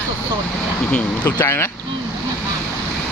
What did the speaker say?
สด อื้อหือถูกใจไหม ๆอืม